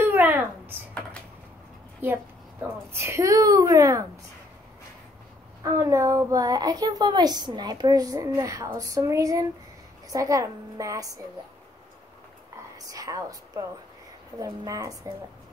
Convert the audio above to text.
Rounds. Yep, only 2 rounds. I don't know, but I can't find my snipers in the house for some reason. Because I got a massive ass house, bro. I got a massive.